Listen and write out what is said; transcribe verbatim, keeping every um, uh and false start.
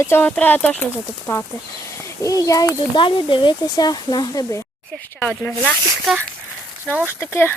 Цього треба точно затоптати. І я йду далі дивитися на гриби. Ще одна знахідка. Знову ж таки.